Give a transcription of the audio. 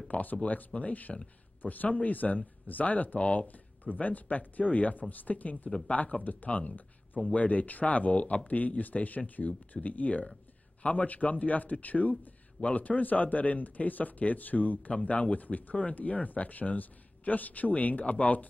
Possible explanation. For some reason, xylitol prevents bacteria from sticking to the back of the tongue from where they travel up the eustachian tube to the ear. How much gum do you have to chew? Well, it turns out that in the case of kids who come down with recurrent ear infections, just chewing about